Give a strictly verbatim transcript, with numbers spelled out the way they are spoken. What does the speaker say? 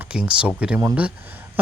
Parking സൗകര്യമുണ്ട്.